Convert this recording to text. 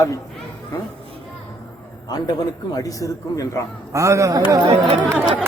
ஆண்டவனுக்கும் அடிசிறுக்கும் என்றான். ஆகா, ஆகா, ஆகா.